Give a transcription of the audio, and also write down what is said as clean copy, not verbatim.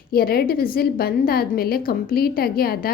2 whistle ಬಂದಾದಮೇಲೆ ಕಂಪ್ಲೀಟಾಗಿ ಹದ.